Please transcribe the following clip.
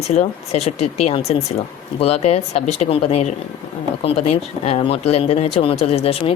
ছিল, 66টি আনচেঞ্জ ছিল। ব্লকে 26টি কোম্পানির মোট লেনদেন হয়েছে 39 দশমিক।